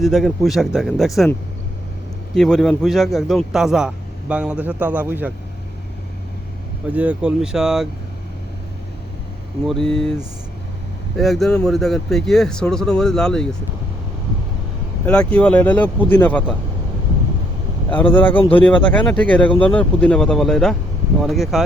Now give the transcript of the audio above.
দেখেন পুঁই শাক দেখেন, দেখছেন কি পরিমাণ পুঁই শাক, একদম তাজা, বাংলাদেশের তাজা পুঁই শাক। ওই যে কলমি শাক, মরিচ, এই এক ধরনের মরিচ দেখেন পেকিয়ে ছোটো ছোটো মরিচ লাল হয়ে গেছে। এটা কি বলে? এটা হলো পুদিনা পাতা। আমরা যেরকম ধনিয়া পাতা খাই না, ঠিক এরকম ধরনের পুদিনা পাতা বলে এটা, অনেকে খায়।